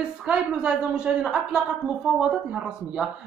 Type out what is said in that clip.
سكاي بلوز أعزائي المشاهدين أطلقت مفاوضاتها الرسمية.